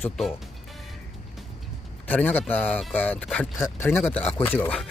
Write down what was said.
ちょっと足りなかったか、足りなかったら、あ、これ違うわ。